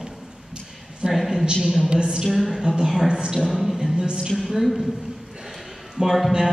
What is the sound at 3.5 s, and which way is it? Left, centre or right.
Speech, centre.